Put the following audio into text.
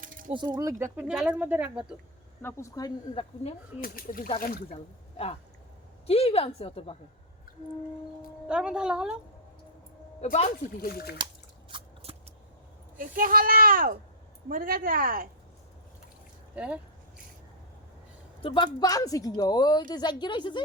কচু উঠলে দেখবি না। জালের মধ্যে রাখবা তো। না, কচু খাই রাখবি না, এই জায়গা নিতে জাল। কি বানছে তোর বাপে? তার মধ্যে হালা হালাও। বানছি কি গেছে? একে হালাও, মরগা যায়। হ্যাঁ, তোর বাপ বানছে কি? ওই যে জাগিয়ে রয়েছে যে।